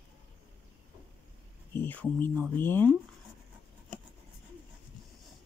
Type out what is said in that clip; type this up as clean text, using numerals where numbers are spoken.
Y difumino bien.